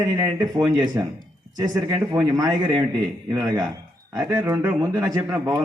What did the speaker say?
నేనంటే ఫోన్ చేశాను. చేసేసరికంటే ఫోన్ మాయ గారు ఏమిటి ఇలాగా అయితే 2 రోజుల ముందు నాకు చెప్పిన బాగుంది.